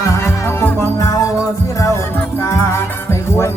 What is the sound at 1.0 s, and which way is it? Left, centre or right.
Music, left.